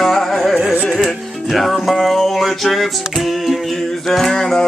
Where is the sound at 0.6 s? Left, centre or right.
Right.